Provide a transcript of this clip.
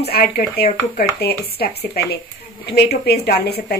Add करते हैं और कुक करते हैं इस स्टेप से पहले, टमाटो पेस्ट डालने से पहले।